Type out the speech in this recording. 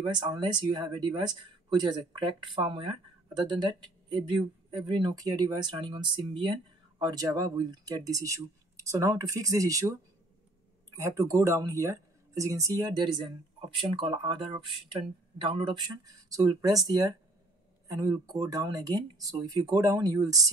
Device unless you have a device which has a cracked firmware. Other than that, every Nokia device running on Symbian or Java will get this issue. So now to fix this issue, you have to go down here. As you can see here, there is an option called other option, download option. So we'll press here and we'll go down again. So if you go down, you will see